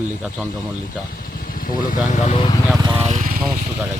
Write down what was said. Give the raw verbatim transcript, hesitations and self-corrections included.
মল্লিকা, চন্দ্রমল্লিকা, ওগুলো ব্যাঙ্গালোর, নেপাল সমস্ত জায়গায়।